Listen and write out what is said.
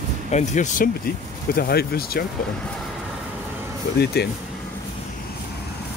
And here's somebody with a high-vis jumper on. What are they doing?